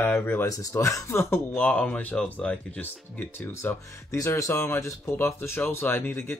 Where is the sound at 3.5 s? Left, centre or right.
Left.